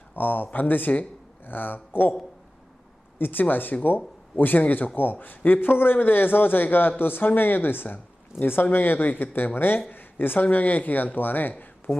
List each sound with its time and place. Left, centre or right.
0.2 s speech: left
3.2 s a man's voice: left